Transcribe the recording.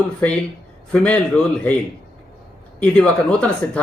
Fail, female rule hail. ఇది ఒక నూతన సిద్ధాంతం.